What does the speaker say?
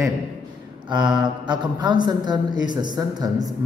A compound sentence is a sentence.